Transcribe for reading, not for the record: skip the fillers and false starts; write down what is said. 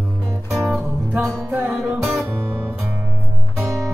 歌ったやろ。